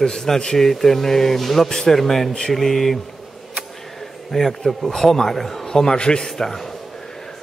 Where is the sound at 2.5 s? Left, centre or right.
Centre.